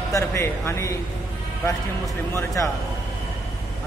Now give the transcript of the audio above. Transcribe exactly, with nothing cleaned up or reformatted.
तर्फे आणि राष्ट्रीय मुस्लिम मोर्चा.